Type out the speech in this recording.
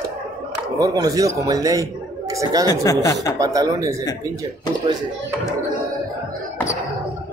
Mejor conocido como el Ney, que se caga en sus pantalones, el pinche puto ese.